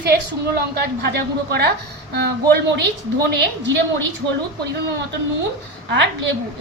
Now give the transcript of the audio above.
Fresh শুকনো লঙ্কা ভাজা গুঁড়ো করা, গোলমরিচ, ধনে, জিরে মরিচ, হলুদ, পরিমাণ মতো নুন আর লেবু।